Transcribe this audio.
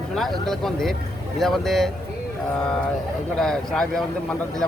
சொன்னால் எங்களுக்கு வந்து இதை வந்து எங்களோட சார்பில் வந்து மன்றத்தில்.